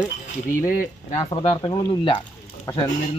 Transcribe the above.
ഇതിൽ രാസപദാർത്ഥങ്ങളൊന്നുമില്ല. പക്ഷെ എന്നിരുന്നാലും.